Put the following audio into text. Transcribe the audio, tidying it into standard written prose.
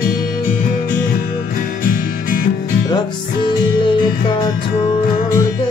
रक्सीले त छोड्दै।